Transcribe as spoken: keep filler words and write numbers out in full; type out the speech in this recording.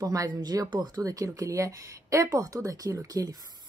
Por mais um dia, por tudo aquilo que Ele é e por tudo aquilo que Ele